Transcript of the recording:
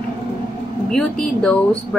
Beauty Dose.